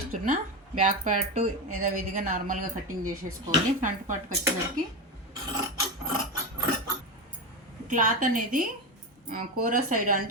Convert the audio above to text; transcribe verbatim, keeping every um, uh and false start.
చేస్తున్నా. Back part యథావిధిగా నార్మల్గా కటింగ్ చేసేసుకోవాలి. ఫ్రంట్ పార్ట్కి వచ్చేసరికి క్లాత్ అనేది కోరా సైడ్ అంటే.